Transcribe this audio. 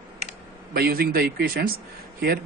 By using the equations here.